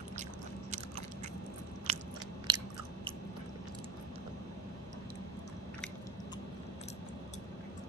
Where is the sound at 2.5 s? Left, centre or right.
Centre.